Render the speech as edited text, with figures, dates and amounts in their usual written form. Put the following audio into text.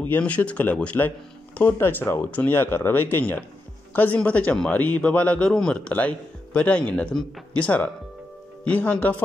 የምሽት ክለቦች ላይ ተወዳጅ ስራዎቹን እያቀረበ ይገኛል። ከዚህም በተጨማሪ በባላገሩ ምርጥ ላይ በዳኝነትም ይሰራል። ይህ አንጋፋ